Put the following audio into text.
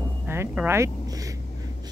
And right.